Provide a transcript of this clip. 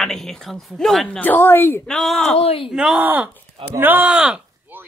Out of here, Kung Fu No, Panda. Die! No! Die. No! No!